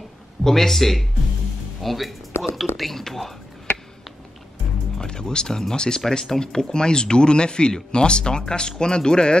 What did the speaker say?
Comecei. Vamos ver quanto tempo. Olha, tá gostando. Nossa, esse parece que tá um pouco mais duro, né, filho? Nossa, tá uma cascona dura.